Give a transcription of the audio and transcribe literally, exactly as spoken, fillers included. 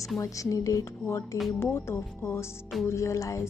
Much needed for the both of us to realize.